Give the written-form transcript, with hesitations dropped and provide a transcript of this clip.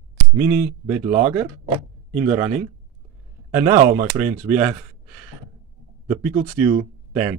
Mini Bed Lager in the running. And now, my friends, we have the Pickled Steel Tanto.